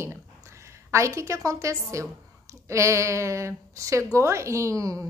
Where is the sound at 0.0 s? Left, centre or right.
Right.